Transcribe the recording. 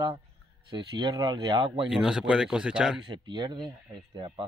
Se cierra de agua y no se puede cosechar. Y se pierde.